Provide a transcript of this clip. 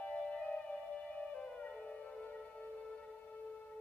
(no speech)